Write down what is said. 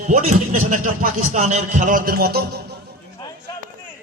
Body fitness অনেকটা পাকিস্তানের খেলোয়াড়দের মতো।